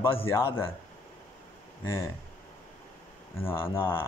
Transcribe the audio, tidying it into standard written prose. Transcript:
Baseada na